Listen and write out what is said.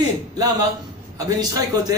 למה? הבן איש חי כותב.